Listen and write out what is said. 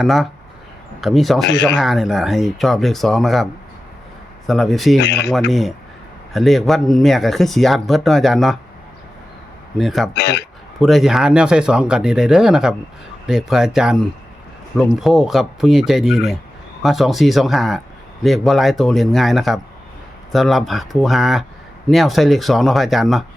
เนาะ ก็มี 24 25 นี่แหละ ให้ชอบเลข 2 นะครับ สำหรับเอฟซีงวดนี้ เลขวันแม่ก็คือสิอั้นเบิดเนาะอาจารย์เนาะ นี่ครับ แม่น ผู้ใดสิหาแนวใส่ 2 กันนี่ได้เด้อนะครับ เลขพระอาจารย์ร่มโพธิ์กับผู้ใหญ่ใจดีเนี่ย มา 24 25 เลขบ่หลายตัว เล่นง่ายนะครับ สำหรับผู้หาแนวใส่เลข 2 เนาะพระอาจารย์เนาะ